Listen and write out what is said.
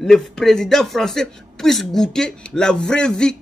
Le président français puisse goûter la vraie vie.